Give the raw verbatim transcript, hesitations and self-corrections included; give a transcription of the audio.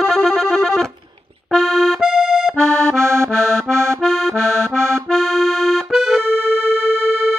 (no speech)